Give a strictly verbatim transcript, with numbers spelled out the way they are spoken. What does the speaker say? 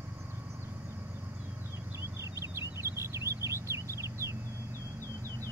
(no speech)